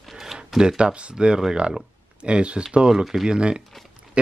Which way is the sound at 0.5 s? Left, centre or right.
Right.